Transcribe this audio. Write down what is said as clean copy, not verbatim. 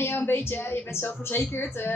Jou een beetje, hè? Je bent zelfverzekerd.